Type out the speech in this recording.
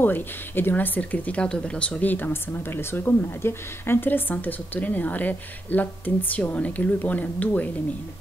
E di non essere criticato per la sua vita, ma semmai per le sue commedie, è interessante sottolineare l'attenzione che lui pone a due elementi.